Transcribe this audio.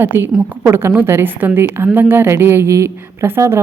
ముక్కు పుడకను ధరిస్తుంది. అందంగా రెడీ అయ్యి ప్రసాదరావు.